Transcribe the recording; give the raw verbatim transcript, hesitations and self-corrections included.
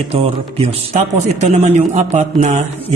Fuse. Tapos ito naman yung apat na.